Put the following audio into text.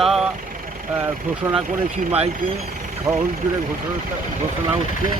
ঘোষণা করেছি মাইকে, শহর জুড়ে ঘোষণা হচ্ছে।